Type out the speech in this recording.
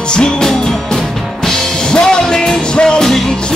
Falling, falling.